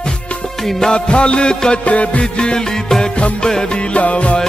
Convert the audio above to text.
انہاں تھل کچے بجلی دے کھمبے وی لوائے۔